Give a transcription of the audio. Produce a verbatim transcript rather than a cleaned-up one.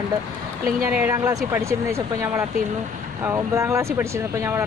അല്ലെങ്കിൽ ഞാൻ ഏഴാം ക്ലാസ്സിൽ പഠിച്ചിരുന്നപ്പോൾ ഞാൻ വളർത്തിയിരുന്നു, ഒമ്പതാം ക്ലാസ്സിൽ പഠിച്ചിരുന്നപ്പോൾ ഞാൻ വളർത്തി.